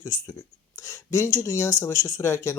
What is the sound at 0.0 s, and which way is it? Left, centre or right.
Speech, left.